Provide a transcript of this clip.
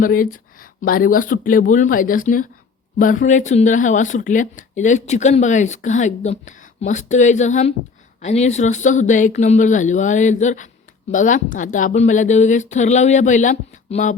Guys बारीक वास सुटले, बोलून फायदाच नाही. भरपूर काही सुंदर हा वास सुटले. इथे चिकन बघायचं का एकदम मस्त गाईज हा. आणि रस्सा सुद्धा एक नंबर झाले बघायला गेलं तर. बघा, आता आपण पहिला देऊ थर लावूया पहिला, मग.